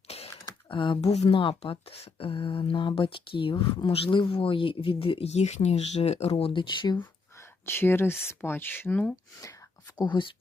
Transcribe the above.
Був напад на батьків, можливо, від їхніх же родичів через спадщину. В когось.